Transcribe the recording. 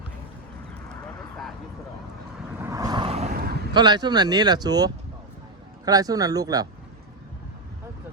เขาไล่ซุ่มนั่นนี้แหละสู เขาไล่ซุ่มนั่นลูกแล้ว